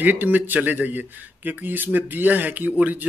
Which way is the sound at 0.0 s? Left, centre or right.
Right.